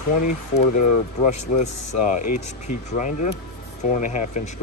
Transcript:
20 for their brushless HP grinder, 4.5 inch.